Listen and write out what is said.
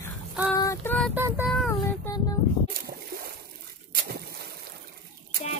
Dad.